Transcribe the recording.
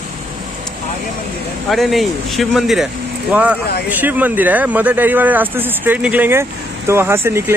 आगे मंदिर है। अरे नहीं, शिव मंदिर है वहाँ, शिव मंदिर है। मदर डेयरी वाले रास्ते से स्ट्रेट निकलेंगे तो वहाँ से निकलेंगे।